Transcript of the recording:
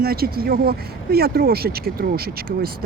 Значить, його, ну, я трошечки, трошечки ось.